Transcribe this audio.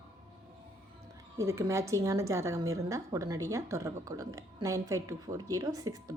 இதுக்கு மேட்சிங்கான ஜாதகம் இருந்தால் உடனடியாக தொடர்பு கொள்ளுங்கள். 952406.